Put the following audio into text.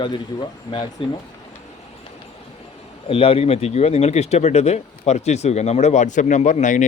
ിരിക്കുക, maximum എല്ലാവർക്കും എത്തിക്കുക. നിങ്ങൾക്ക് ഇഷ്ടപ്പെട്ടത് പർച്ചേസ് ചെയ്യുക. നമ്മുടെ വാട്സപ്പ് നമ്പർ 9.